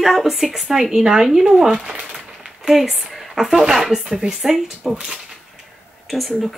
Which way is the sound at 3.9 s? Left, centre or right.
Centre.